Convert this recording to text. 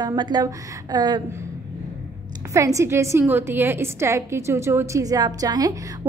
मतलब fancy dressing होती है, इस टाइप की जो जो चीज़ें आप चाहें।